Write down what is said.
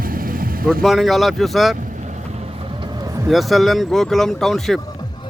Good morning all of you sir. SLN Gokulam township.